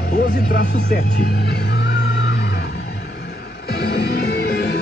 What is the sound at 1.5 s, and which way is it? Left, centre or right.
Music, left.